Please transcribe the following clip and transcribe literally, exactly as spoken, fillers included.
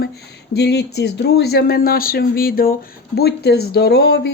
Діліться з друзями нашим відео. Будьте здорові!